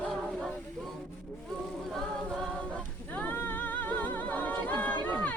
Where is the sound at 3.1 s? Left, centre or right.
Left.